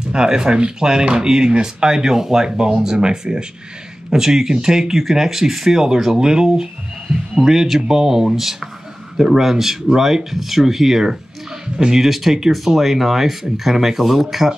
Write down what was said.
If I'm planning on eating this, I don't like bones in my fish. And so you can actually feel there's a little ridge of bones that runs right through here. And you just take your fillet knife and kind of make a little cut.